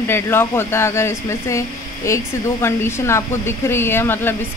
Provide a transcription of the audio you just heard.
Deadlock होता है। अगर इसमें से एक से दो कंडीशन आपको दिख रही है, मतलब इस।